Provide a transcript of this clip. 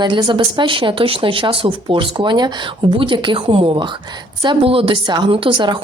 Для забезпечення точного часу впорскування в будь-яких умовах. Це було досягнуто за рахунок.